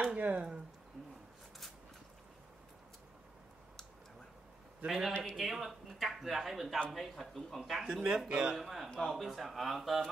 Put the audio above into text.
Chứ. Thấy nó lấy cái kéo nó cắt ra thấy bên trong thấy thịt cũng còn trắng. Chín bếp kìa. Mà không biết sao. Tôm.